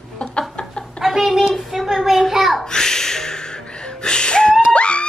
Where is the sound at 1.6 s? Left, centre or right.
Centre.